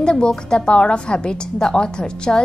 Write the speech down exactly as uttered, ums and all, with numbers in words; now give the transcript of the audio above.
In the book The Power of Habit, the author Charles